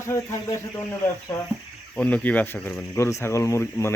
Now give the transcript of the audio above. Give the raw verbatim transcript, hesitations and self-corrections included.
থাকবে সাথে অন্য ব্যবসা। অন্য কি ব্যবসা করবেন? গরু, ছাগল, মুরগি মানে।